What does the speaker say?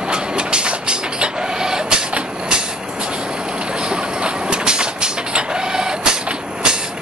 (no speech)